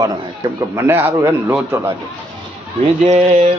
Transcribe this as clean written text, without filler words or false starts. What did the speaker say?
છે, કેમ કે મને સારું છે ને લોચો લાગે. મેં જે.